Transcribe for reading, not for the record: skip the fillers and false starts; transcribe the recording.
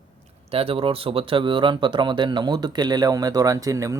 त्याचबरोबर सोबतच्या विवरणपत्रामध्ये नमूद केलेल्या उमेदवारांची नेमणूक.